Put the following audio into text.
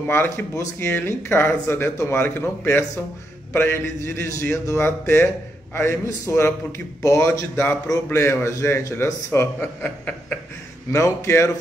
Tomara que busquem ele em casa, né? Tomara que não peçam para ele dirigindo até a emissora, porque pode dar problema, gente, olha só. Não quero.